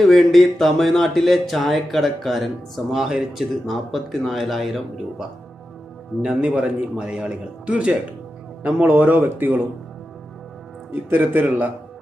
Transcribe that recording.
വേണ്ടി തമിഴ്നാട്ടിലെ ചായക്കടക്കാരൻ സമാഹരിച്ചത് 44,000 രൂപ. നന്ദി പറഞ്ഞ് മലയാളികൾ. തീർച്ചയായിട്ടും നമ്മൾ ഓരോ വ്യക്തികളും ഇത്തരത്തിലുള്ള